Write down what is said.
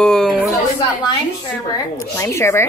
So we've got lime sherbet. Lime sherbet.